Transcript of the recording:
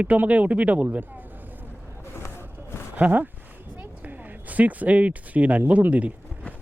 একটু আমাকে ওটিপিটা বলবেন। হ্যাঁ হ্যাঁ, 6839। বসুন দিদি।